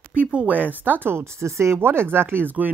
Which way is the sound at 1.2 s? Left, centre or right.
Right.